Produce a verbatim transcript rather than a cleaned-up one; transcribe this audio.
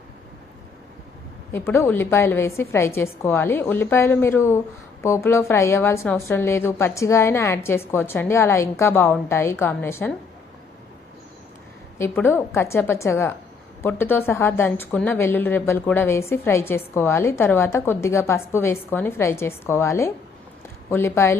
ఇప్పుడు ఉల్లిపాయలు వేసి ఫ్రై చేసుకోవాలి. ఉల్లిపాయలు మీరు పోపులో ఫ్రై అవ్వాల్సిన అవసరం లేదు, పచ్చిగా అయినా యాడ్ చేసుకోవచ్చండి, అలా ఇంకా బాగుంటాయి కాంబినేషన్. ఇప్పుడు కచ్చపచ్చగా పొట్టుతో సహా దంచుకున్న వెల్లుల్లి రెబ్బలు కూడా వేసి ఫ్రై చేసుకోవాలి. తర్వాత కొద్దిగా పసుపు వేసుకొని ఫ్రై చేసుకోవాలి. ఉల్లిపాయలు.